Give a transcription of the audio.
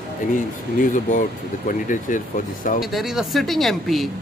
Any news about the candidature for the South? There is a sitting MP.